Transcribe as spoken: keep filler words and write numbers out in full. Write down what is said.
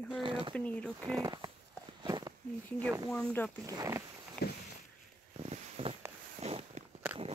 Hurry up and eat, okay? You can get warmed up again.